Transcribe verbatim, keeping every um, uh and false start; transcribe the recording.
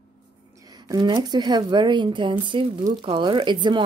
And next we have very intensive blue color. It's the